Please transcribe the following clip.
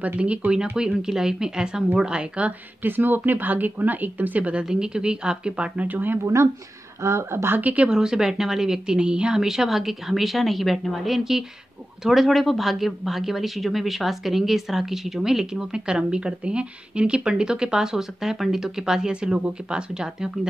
बदलेंगे, कोई ना कोई उनकी लाइफ में ऐसा मोड़ आएगा जिसमें वो अपने भाग्य को ना एकदम से बदल देंगे, क्योंकि आपके पार्टनर जो हैं वो ना भाग्य के भरोसे बैठने वाले व्यक्ति नहीं है, हमेशा भाग्य हमेशा नहीं बैठने वाले। इनकी थोड़े थोड़े वो भाग्य भाग्य वाली चीज़ों में विश्वास करेंगे, इस तरह की चीज़ों में, लेकिन वो अपने कर्म भी करते हैं। इनकी पंडितों के पास हो सकता है, पंडितों के पास या ऐसे लोगों के पास हो जाते हैं अपनी।